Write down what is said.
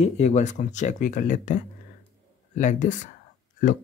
एक बार इसको हम चेक भी कर लेते हैं, like this look.